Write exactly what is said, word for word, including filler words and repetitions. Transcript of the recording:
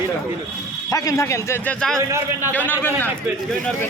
থাকেন থাকেন, যে- যে- যা- কেউ নড়বেন না।